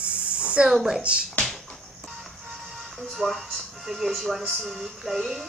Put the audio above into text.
So much. What videos you want to see me playing.